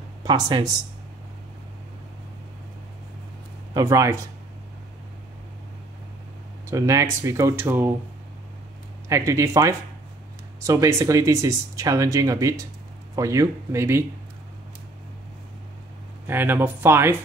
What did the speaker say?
Past tense. Arrived. So next we go to activity 5. So basically this is challenging a bit for you, maybe. And number 5.